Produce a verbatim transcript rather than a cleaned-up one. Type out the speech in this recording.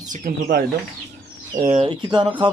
Sıkıntıdaydım. Ee, iki tane.